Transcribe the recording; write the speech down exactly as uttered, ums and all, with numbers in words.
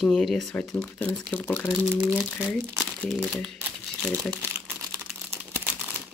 Dinheiro e a sorte nunca faltarão. Isso aqui eu vou colocar na minha carteira, gente. Vou tirar ele daqui.